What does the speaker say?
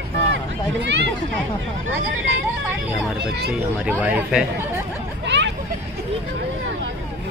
ये हमारे बच्चे, ये हमारी वाइफ है।